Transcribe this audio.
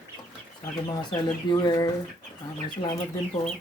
Sa aking mga silent viewer, maraming salamat din po.